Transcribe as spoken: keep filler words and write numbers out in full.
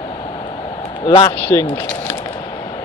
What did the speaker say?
Lashing.